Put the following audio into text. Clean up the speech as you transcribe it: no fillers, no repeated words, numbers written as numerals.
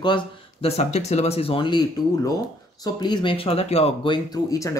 Because the subject syllabus is only too low. So please make sure that you are going through each and